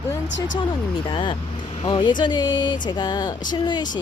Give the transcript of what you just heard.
7,000원입니다. 예전에 제가 실루엣이